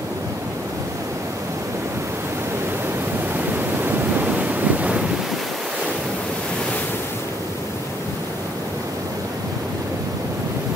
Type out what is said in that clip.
(no speech)